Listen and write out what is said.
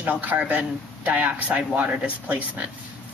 Carbon dioxide water displacement.